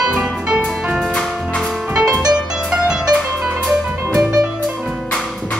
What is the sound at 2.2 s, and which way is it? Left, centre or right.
Music, centre.